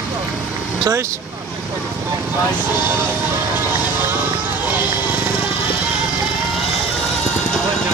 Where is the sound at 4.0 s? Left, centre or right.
Right.